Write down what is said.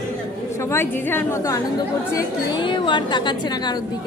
সবাই যে যার মতো আনন্দ করছে, কেউ আর তাকাচ্ছে না কারোর দিকে।